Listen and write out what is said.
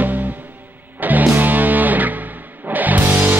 (no speech)